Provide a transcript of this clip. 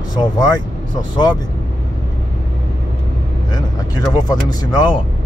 Só vai, só sobe. Vendo? Aqui já vou fazendo sinal, ó.